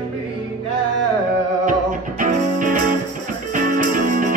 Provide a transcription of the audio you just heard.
Me now.